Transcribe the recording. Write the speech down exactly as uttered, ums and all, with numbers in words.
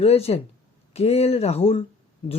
রয়েছেন কে এল রাহুল।